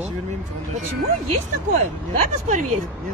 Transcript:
Жібермейміз ондай. Почему? Есть такое? Давай поспорим, есть.